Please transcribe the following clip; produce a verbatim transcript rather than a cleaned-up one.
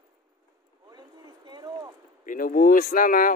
Binubuhos na mga.